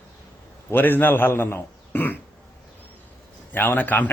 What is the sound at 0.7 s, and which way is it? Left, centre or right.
Speech, left.